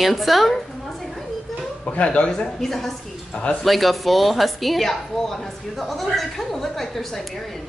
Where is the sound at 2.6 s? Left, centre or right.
Centre.